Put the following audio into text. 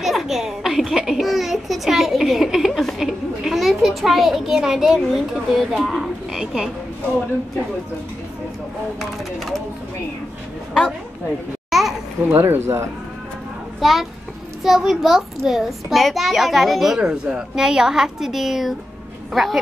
This again. Okay. I wanted to try it again. I wanted to try it again. I didn't mean to do that. Okay. Oh, them two is an old woman and an old man. Oh. Thank you. What letter is that? That. So we both lose. But nope, y'all gotta do. What letter is that? No, y'all have to do rock, paper.